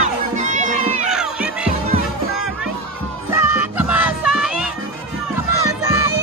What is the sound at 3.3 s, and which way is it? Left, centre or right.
Music, centre.